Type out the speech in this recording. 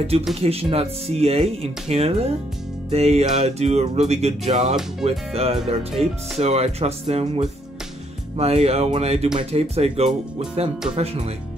Duplication.ca in Canada, they do a really good job with their tapes, so I trust them with my, when I do my tapes, I go with them professionally.